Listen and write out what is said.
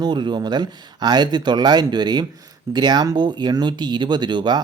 രൂപ മുതൽ 1900 രൂപ വരെയും, ഗ്രാമ്പു 820 രൂപ.